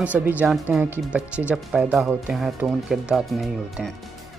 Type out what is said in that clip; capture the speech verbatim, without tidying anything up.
हम सभी जानते हैं कि बच्चे जब पैदा होते हैं तो उनके दांत नहीं होते हैं।